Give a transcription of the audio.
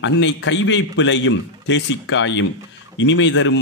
அன்னை கைவேப்பிலையும் தேசிக்காயும் இனிமை தரும்.